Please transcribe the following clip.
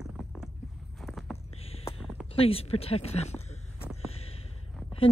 Please protect them. And